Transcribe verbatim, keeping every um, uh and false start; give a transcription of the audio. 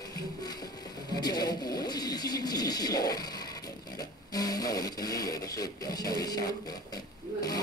聚焦国际经济气候。那我们曾经有的是表现为下颌痛。